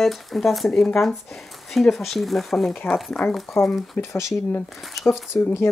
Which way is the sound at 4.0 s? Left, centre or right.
Left.